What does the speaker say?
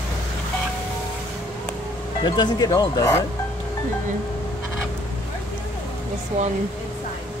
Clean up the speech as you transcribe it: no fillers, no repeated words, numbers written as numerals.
That doesn't get old, does it? Mm-mm. This one.